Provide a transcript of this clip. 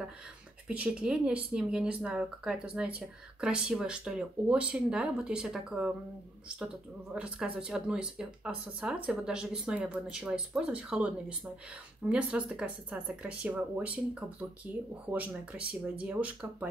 Впечатление с ним, я не знаю, какая-то, знаете, красивая, что ли, осень, да, вот если так что-то рассказывать, одну из ассоциаций, вот даже весной я бы начала использовать, холодной весной, у меня сразу такая ассоциация: красивая осень, каблуки, ухоженная красивая девушка,